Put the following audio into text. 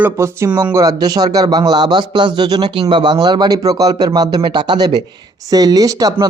পশ্চিমবঙ্গ রাজ্য সরকার বাংলা আবাস প্লাস যোজনা কিংবা বাংলার বাড়ি প্রকল্পের মাধ্যমে টাকা দেবে, সেই লিস্ট আপনার।